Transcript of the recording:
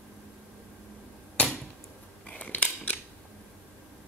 (no speech)